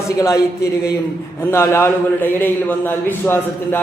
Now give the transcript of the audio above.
ായി തീരുകയും എന്നാൽ ആളുകളുടെ ഇടയിൽ വന്നാൽ വിശ്വാസത്തിന്റെ.